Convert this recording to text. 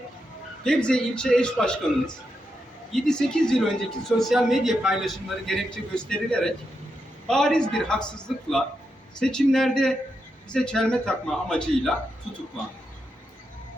Gebze İlçe Eş Başkanımız 7-8 yıl önceki sosyal medya paylaşımları gerekçe gösterilerek bariz bir haksızlıkla seçimlerde bize çelme takma amacıyla tutuklandı.